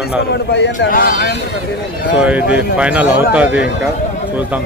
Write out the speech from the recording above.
ఉన్నారు. సో ఇది ఫైనల్ అవుతుంది, ఇంకా చూద్దాం.